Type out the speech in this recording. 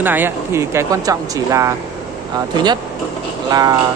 Này thì cái quan trọng chỉ là thứ nhất là.